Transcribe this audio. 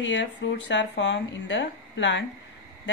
Here fruits are formed in the plant.